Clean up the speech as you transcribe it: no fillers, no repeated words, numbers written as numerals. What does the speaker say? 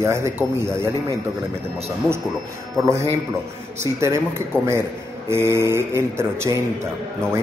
De comida, de alimento que le metemos al músculo. Por ejemplo, si tenemos que comer entre 80, 90